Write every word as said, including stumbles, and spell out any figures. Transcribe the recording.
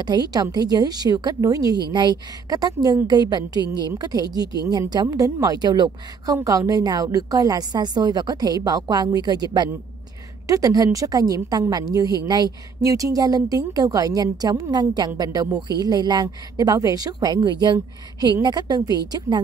Thấy trong thế giới siêu kết nối như hiện nay, các tác nhân gây bệnh truyền nhiễm có thể di chuyển nhanh chóng đến mọi châu lục, không còn nơi nào được coi là xa xôi và có thể bỏ qua nguy cơ dịch bệnh. Trước tình hình số ca nhiễm tăng mạnh như hiện nay, nhiều chuyên gia lên tiếng kêu gọi nhanh chóng ngăn chặn bệnh đậu mùa khỉ lây lan để bảo vệ sức khỏe người dân. Hiện nay các đơn vị chức năng.